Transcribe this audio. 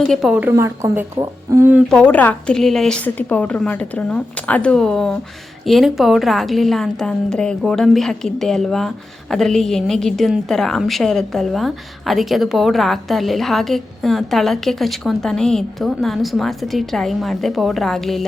Powder ಮಾಡ್ಕೊಬೇಕು. Powder ಆಗ್ತಿರ್ಲಿಲ್ಲ ಎಷ್ಟು ಸತಿ ಪೌಡ್ರು ಮಾಡಿದ್ರು. ಅದು ಏನಕ್ಕೆ ಪೌಡ್ರ್ ಆಗಲಿಲ್ಲ ಅಂತ ಅಂದರೆ, ಗೋಡಂಬಿ ಹಾಕಿದ್ದೆ ಅಲ್ವಾ, ಅದರಲ್ಲಿ ಎಣ್ಣೆ ಗಿಡ್ಡಿನ ಥರ ಅಂಶ ಇರುತ್ತಲ್ವ, ಅದಕ್ಕೆ ಅದು ಪೌಡ್ರ್ ಆಗ್ತಾ ಇರಲಿಲ್ಲ. ಹಾಗೆ ತಳಕ್ಕೆ ಕಚ್ಕೊತಾನೇ ಇತ್ತು. ನಾನು ಸುಮಾರು ಸತಿ ಟ್ರೈ ಮಾಡಿದೆ, ಪೌಡ್ರ್ ಆಗಲಿಲ್ಲ.